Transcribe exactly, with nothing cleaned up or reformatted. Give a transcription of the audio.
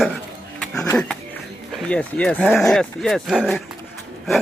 Yes, yes, yes, yes.